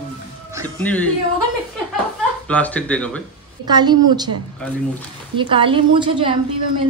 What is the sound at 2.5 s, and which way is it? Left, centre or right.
Speech, centre.